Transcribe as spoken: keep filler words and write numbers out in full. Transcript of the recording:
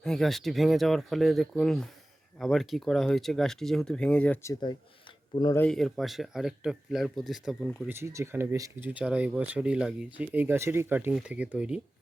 এই গাছটি ভেঙে যাওয়ার ফলে দেখুন আবার কি করা হয়েছে। গাছটি যেহেতু ভেঙে যাচ্ছে তাই পুনরায় এর পাশে আরেকটা পিলার প্রতিস্থাপন করেছি, যেখানে বেশ কিছু চারা এবছরই লাগিয়েছি, এই গাছেরই কাটিং থেকে তৈরি।